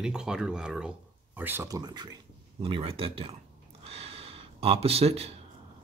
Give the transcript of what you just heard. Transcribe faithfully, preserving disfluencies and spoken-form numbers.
Any quadrilateral are supplementary. Let me write that down. Opposite.